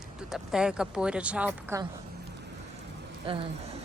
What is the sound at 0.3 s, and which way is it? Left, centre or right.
Speech, centre.